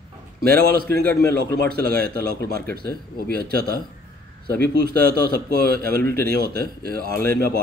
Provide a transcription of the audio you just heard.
मेरा वाला screen guard मैं लोकल मार्ट से लगाया था, लोकल मार्केट से, वो भी अच्छा था। सभी पूछता है तो सबको अवेलेबिलिटी नहीं होते, ऑनलाइन में आप।